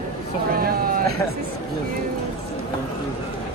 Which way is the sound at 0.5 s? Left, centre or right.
Right.